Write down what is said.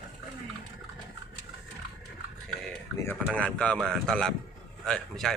โอเค นี่ครับพนักงานก็มาต้อนรับ เอ้ยไม่ใช่